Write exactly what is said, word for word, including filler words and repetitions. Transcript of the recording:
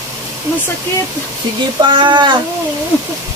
Masakit. Sige pa. Oo.